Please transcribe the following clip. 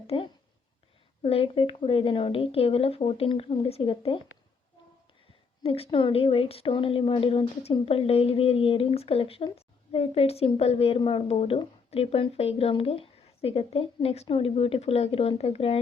Light weight ಕೂಡ ಇದೆ ನೋಡಿ, ಕೇವಲ 14 ಗ್ರಾಮ್ಗೆ ಸಿಗುತ್ತೆ. ನೆಕ್ಸ್ಟ್ ನೋಡಿ, ವೈಟ್ ಸ್ಟೋನಲ್ಲಿ ಮಾಡಿರುವಂಥ simple daily wear earrings collections. Light weight, simple wear ಮಾಡ್ಬೋದು. 3.5 ಗ್ರಾಮ್ಗೆ ಸಿಗುತ್ತೆ. ನೆಕ್ಸ್ಟ್ ನೋಡಿ, ಬ್ಯೂಟಿಫುಲ್ ಆಗಿರುವಂಥ ಗ್ರ್ಯಾಂಡ್.